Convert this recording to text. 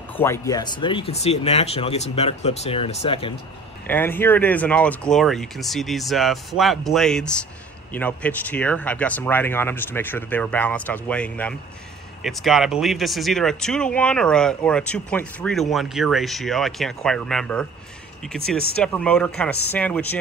quite yet. So there you can see it in action. I'll get some better clips in here in a second. And here it is in all its glory. You can see these flat blades, you know, pitched here. I've got some writing on them just to make sure that they were balanced. I was weighing them. It's got, I believe this is either a 2-to-1 or a 2.3 to 1 gear ratio. I can't quite remember. You can see the stepper motor kind of sandwiched